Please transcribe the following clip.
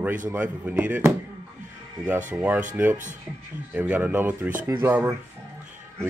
Razor knife if we need it. We got some wire snips, and we got a number 3 screwdriver. We